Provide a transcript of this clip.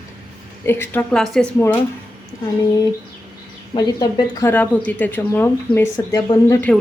Extra क्लासेसमुळं आणि माझी तब्येत खराब होती, त्याच्यामुळं मेस सध्या बंद ठेवली.